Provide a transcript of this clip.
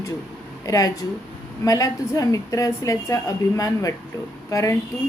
राजू, मला तुझा मित्र असल्याचा अभिमान वाटतो, कारण तू.